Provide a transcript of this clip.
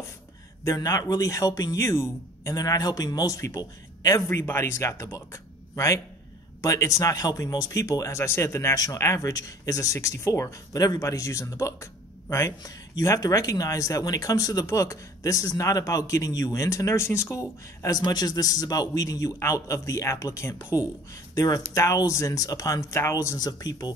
They're not really helping you, and they're not helping most people. Everybody's got the book, right? But it's not helping most people. As I said, the national average is a 64, but everybody's using the book, right? You have to recognize that when it comes to the book, this is not about getting you into nursing school as much as this is about weeding you out of the applicant pool. There are thousands upon thousands of people.